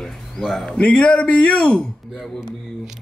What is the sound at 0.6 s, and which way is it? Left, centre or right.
Speech, centre.